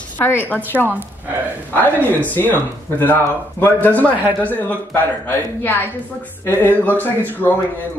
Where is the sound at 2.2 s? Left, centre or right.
Left.